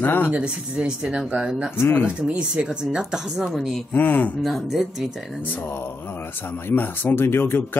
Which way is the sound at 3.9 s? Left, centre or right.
Left.